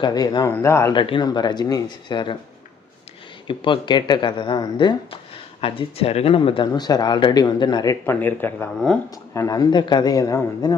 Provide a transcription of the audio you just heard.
கதையை தான் வந்து ஆல்ரெடி நம்ம ரஜினி சார் இப்போ கேட்ட கதை தான் வந்து அஜித் சாருக்கு நம்ம தனுஷ் சார் ஆல்ரெடி வந்து நரேட் பண்ணியிருக்கிறதாவும், அண்ட் அந்த கதையை தான் வந்து.